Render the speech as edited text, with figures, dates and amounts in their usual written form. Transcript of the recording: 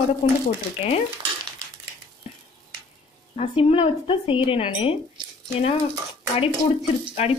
கொண்டு போட்டிருக்கேன். நான் சிம்மில் வச்சு தான் செய்கிறேன் நான். ஏன்னா அடி.